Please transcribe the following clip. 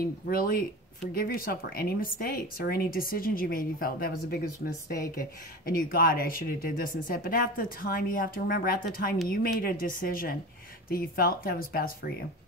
Really forgive yourself for any mistakes or any decisions you made. You felt that was the biggest mistake, and you, God, I should have did this instead. But at the time, you have to remember, at the time you made a decision that you felt that was best for you.